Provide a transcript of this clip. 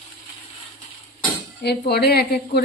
এরপরে এক এক করে।